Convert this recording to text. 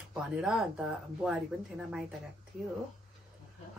भनेर। अन्त बुहारी पनि थिएन, माइत गएको थियो हो।